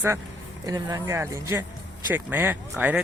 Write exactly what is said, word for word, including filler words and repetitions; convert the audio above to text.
Elimden geldiğince çekmeye gayret.